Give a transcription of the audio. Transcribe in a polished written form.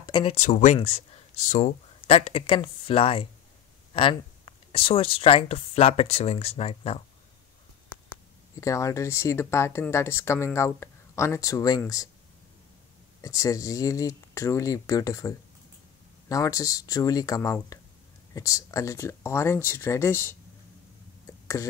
In its wings so that it can fly, and so it's trying to flap its wings right now. You can already see the pattern that is coming out on its wings. It's a really truly beautiful. Now it's just truly come out. It's a little orange reddish.